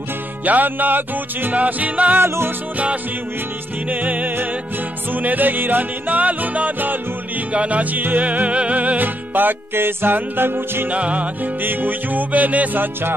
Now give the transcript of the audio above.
Yana guchina shinalu shunashi winistine Sune de girani nalu nana lulingana chie Pake santa guchina digu yubene sacha.